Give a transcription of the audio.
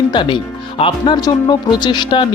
চিন্তা নেই, আপনার জন্য প্রচেষ্টা।